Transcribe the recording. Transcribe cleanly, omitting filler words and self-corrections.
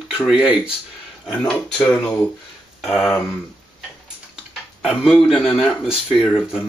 Creates a nocturnal, a mood and an atmosphere of the